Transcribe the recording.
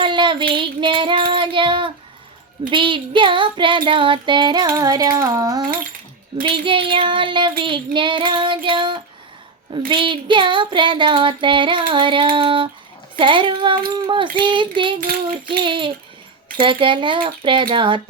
విఘ్నరాజ విద్యా ప్రదాతరారా, విజయాల విఘ్నరాజ విద్యా ప్రదాతరారా, సర్వము సిద్ధి గూర్చే సకల ప్రదాత.